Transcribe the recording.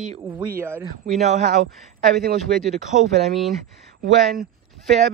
Weird. We know how everything was weird due to COVID. I mean, when Fair